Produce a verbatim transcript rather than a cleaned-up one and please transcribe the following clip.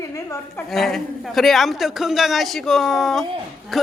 예. 그래 아무튼 건강하시고.